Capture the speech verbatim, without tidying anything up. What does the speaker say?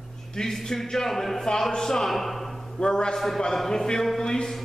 These two gentlemen, father, son, were arrested by the Bloomfield Police.